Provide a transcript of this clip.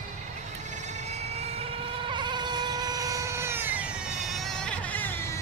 (no speech)